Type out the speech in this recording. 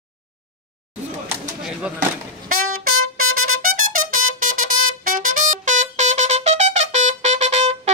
(no speech)